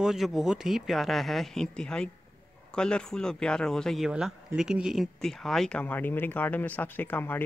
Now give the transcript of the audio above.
रोज़ जो बहुत ही प्यारा है, इंतहाई कलरफुल और प्यारा रोज़ है ये वाला, लेकिन ये इंतहाई कम हार्डी, मेरे गार्डन में सबसे कम हार्डी।